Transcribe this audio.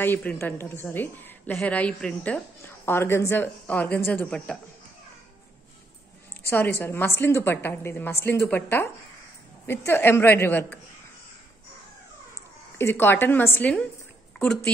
ఈ ప్రింట్ అంటారు, sorry, Leharaayi print, organza dupatta, sorry muslin dupatta అండి. ఇది muslin dupatta with embroidery work. ఇది కాటన్ మస్లిన్ కుర్తీ.